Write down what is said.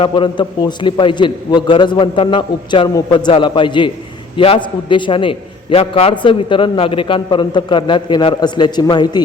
पर्यंत पोहोचली पाहिजे व गरजवंतांना उपचार मोफत झाला पाहिजे, याच उद्देशाने या कार्डचं वितरण नागरिकांपर्यंत करण्यात येणार असल्याची माहिती.